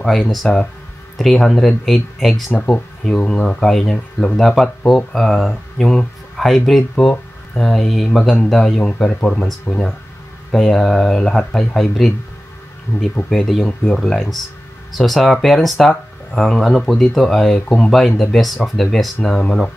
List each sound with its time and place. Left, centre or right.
0.0 s speech: centre
3.2 s speech: left
3.4 s speech: centre
8.8 s speech: centre
13.3 s speech: centre
14.1 s speech: centre